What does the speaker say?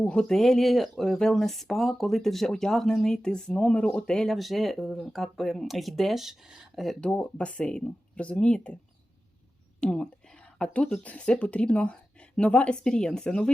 Готелі wellness spa, коли ти вже одягнений, ти з номеру отеля вже как би, йдеш до басейну. Розумієте? От. А тут все потрібно, нова experience, новий.